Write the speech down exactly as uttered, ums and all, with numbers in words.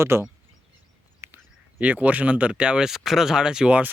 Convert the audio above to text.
होतं एक वर्षानंतर, त्यावेळेस खरं झाडाची वाढ.